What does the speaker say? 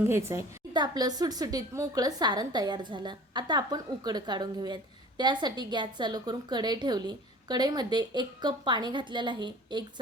घ्यायचं आहे. इथं आपलं सुटसुटीत मोकळं सारण तयार झालं. आता आपण उकड काढून घेऊयात. त्यासाठी गॅस चालू करून कढई ठेवली. कढईमध्ये 1 कप पाणी घातलेलं आहे. 1.